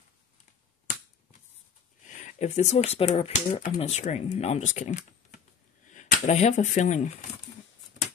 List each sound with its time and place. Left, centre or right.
2.0 s speech: left